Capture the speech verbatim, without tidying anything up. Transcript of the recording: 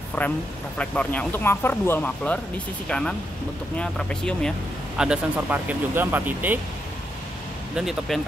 Frame reflektornya. Untuk muffler, dual muffler di sisi kanan bentuknya trapesium ya. Ada sensor parkir juga empat titik. Dan di tepian